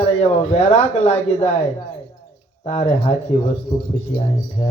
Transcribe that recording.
એવો વૈરાગ લાગી જાય તારે સાચી વસ્તુ પછી અહીં.